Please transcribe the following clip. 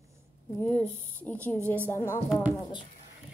100, 200 izlenme falan alır.